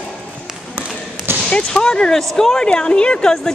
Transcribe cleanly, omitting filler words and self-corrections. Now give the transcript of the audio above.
It's harder to score down here because the